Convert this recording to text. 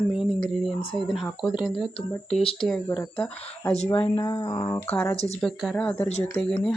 Main ingredients ಇದನ್ನು ಹಾಕೋದ್ರಿಂದ ತುಂಬ ಟೇಸ್ಟಿಯಾಗಿ ಬರುತ್ತೆ. ಅಜ್ವಾಯಿನ ಖಾರ ಜಜ್ಬೇಕಾರೆ ಅದ್ರ ಜೊತೆಗೇ.